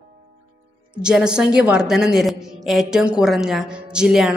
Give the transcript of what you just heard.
ജനസംഖ്യ വർധന നിരക്ക് ഏറ്റവും കുറഞ്ഞ ജില്ലയാണ്.